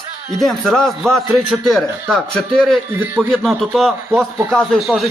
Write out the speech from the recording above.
І дивимося, раз, два, три, чотири. Так, чотири, і відповідно тут пост показує теж.